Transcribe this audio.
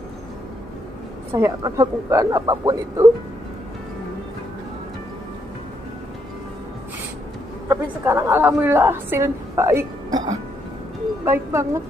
Saya akan lakukan apapun itu. Tapi sekarang alhamdulillah hasilnya baik, baik banget.